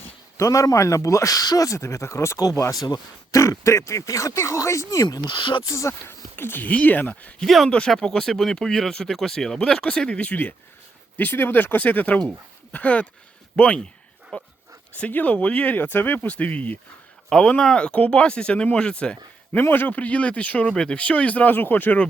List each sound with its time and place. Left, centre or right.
0.3 s speech: left
6.3 s speech: left
6.7 s speech: left
7.4 s speech: centre; by 10.3 s left
11.2 s speech: left
16.2 s speech: left
17.2 s speech: centre
19.7 s speech: left
20.0 s speech: left
20.7 s speech: centre
21.0 s speech: left